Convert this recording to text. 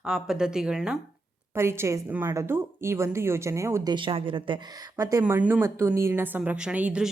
ಪದ್ಧತಿಗಳನ್ನ ಪರಿಚಯ ಮಾಡೋದು ಈ ಒಂದು ಯೋಜನೆಯ ಉದ್ದೇಶ ಆಗಿರುತ್ತೆ. ಮತ್ತು ಮಣ್ಣು ಮತ್ತು ನೀರಿನ ಸಂರಕ್ಷಣೆ ಇದ್ರ.